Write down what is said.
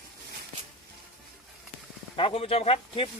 ครับคุณผู้ชมครับคลิป